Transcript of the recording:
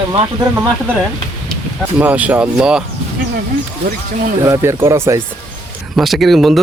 মাছ ধরেন, মাছ ধরেন। মাশাআল্লাহ, তেলাপিয়ার করা সাইজ। মাছটা কিরকম বন্ধু?